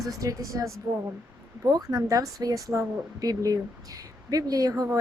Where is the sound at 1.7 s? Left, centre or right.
Right.